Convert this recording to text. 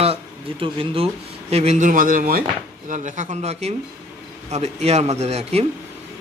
যিটো বিন্দু, সেই বিন্দুৰ মাজেৰে মই এডাল ৰেখাখণ্ড আঁকিম আৰু ইয়াৰ মাজেৰে আঁকিম।